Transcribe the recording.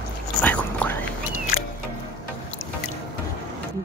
아이고, 먹어라.